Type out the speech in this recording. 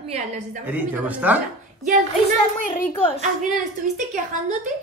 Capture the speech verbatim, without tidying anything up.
Mira, los estamos Eri, ¿te gustan? Y al final, Están muy ricos. Al final estuviste quejándote.